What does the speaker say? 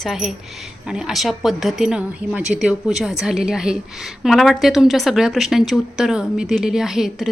आहे आणि अशा पद्धतीनं ही माझी देवपूजा झालेली आहे. मला वाटते तुमच्या सगळ्या प्रश्नांची उत्तरं मी दिलेली आहे. तर.